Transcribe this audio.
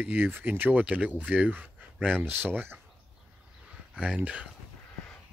You've enjoyed the little view round the site, and